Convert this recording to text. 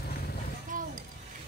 Ikaw.